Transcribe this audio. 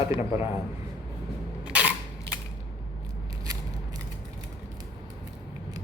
Natin ang paraan.